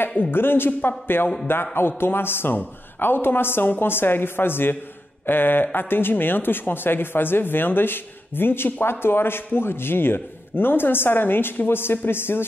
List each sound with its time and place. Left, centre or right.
0.2 s speech: left